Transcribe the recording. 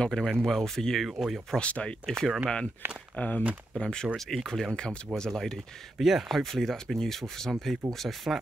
Not going to end well for you or your prostate if you're a man, but I'm sure it's equally uncomfortable as a lady. But yeah, hopefully that's been useful for some people. So flat.